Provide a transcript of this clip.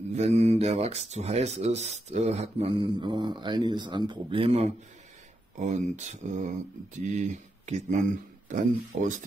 Wenn der Wachs zu heiß ist, hat man einiges an Probleme und die geht man dann aus.